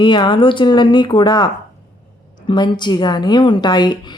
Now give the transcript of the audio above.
నీ ఆలోచనలన్నీ కూడా మంచిగానే ఉంటాయి.